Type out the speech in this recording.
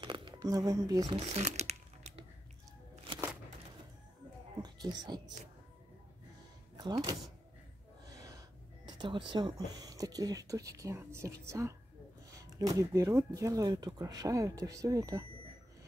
Новым бизнесом. Ну, какие зайцы. Класс. Это вот все такие штучки, сердца. Люди берут, делают, украшают, и все это.